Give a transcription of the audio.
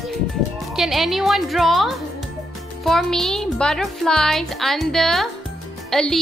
Can anyone draw for me butterflies under a leaf?